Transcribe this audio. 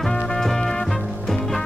(no speech)